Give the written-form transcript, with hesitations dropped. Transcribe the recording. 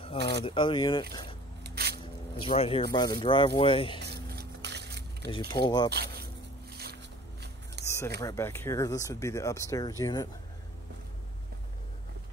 The other unit is right here by the driveway. As you pull up, it's sitting right back here. This would be the upstairs unit.